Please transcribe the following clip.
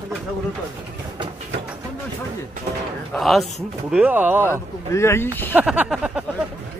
한잔 자고 그럴 거 아니야. 한잔 차지. 아, 술 고래야. 야, 이씨.